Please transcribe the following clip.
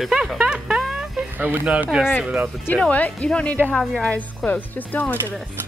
Apricot flavor. I would not have guessed it without the tip. You know what? You don't need to have your eyes closed. Just don't look at this.